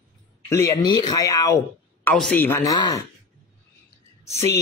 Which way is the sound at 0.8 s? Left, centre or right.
Centre.